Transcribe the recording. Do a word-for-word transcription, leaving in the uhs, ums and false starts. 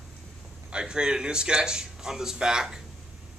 I created a new sketch on this back.